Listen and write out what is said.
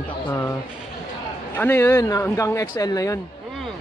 Ano yun? Hanggang XL na yun.